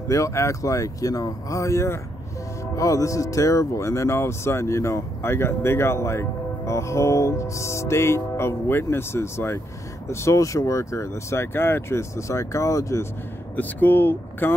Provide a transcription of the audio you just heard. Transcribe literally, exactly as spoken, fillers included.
They'll act like, you know, oh yeah, oh, this is terrible. And then all of a sudden, you know, I got, they got like a whole state of witnesses, like the social worker, the psychiatrist, the psychologist, the school counselor.